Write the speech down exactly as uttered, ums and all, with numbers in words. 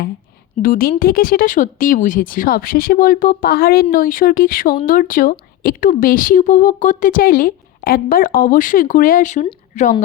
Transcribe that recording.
দুদিন থেকে সেটা সত্যিই বুঝেছি। সবশেষে বলবো, পাহাড়ের নৈসর্গিক সৌন্দর্য একটু বেশি উপভোগ করতে চাইলে একবার অবশ্যই ঘুরে আসুন রঙ্গা।